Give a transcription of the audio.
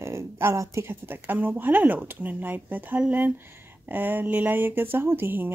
አራቴ ከተጠቀምነው በኋላ ለውጡን እናይበታለን። ሌላ የገዛሁት ይሄኛው።